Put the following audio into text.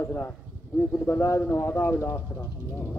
من كل بلاء وعذاب الآخرة.